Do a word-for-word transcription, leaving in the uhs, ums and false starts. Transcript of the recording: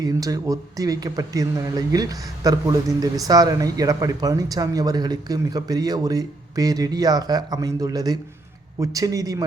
இன்று ஒத்திவைக்கப்பட்டிருந்த நிலையில் தற்பொழுது இந்த விசாரணை எடப்பாடி பழனிசாமி அவர்களுக்கு மிகப்பெரிய ஒரு பேரிடியாக அமைந்துள்ளது. உச்சநீதிமன்ற.